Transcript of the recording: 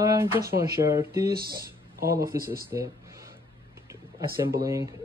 I just want to share this, all of this step, assembling.